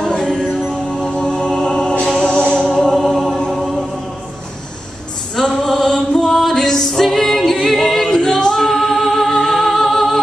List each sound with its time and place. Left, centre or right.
0.2 s music: centre
2.8 s choir: centre
3.5 s a capella: centre
5.3 s music: centre
8.5 s music: centre